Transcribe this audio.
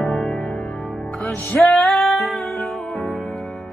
Que je loue.